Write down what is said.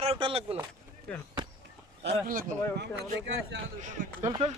ওটা লাগবে না। চল চল।